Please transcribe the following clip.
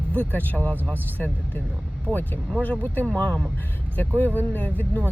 Викачала з вас все дитина. Потім може бути мама, з якою ви не відноситесь.